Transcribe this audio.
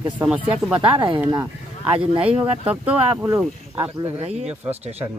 समस्या को बता रहे हैं ना, आज नहीं होगा तब तो आप लोग रहिए। ये फ्रस्ट्रेशन।